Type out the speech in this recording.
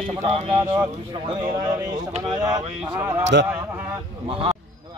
మహా.